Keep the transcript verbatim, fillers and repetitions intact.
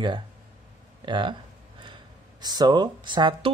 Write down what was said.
Ya. So, satu.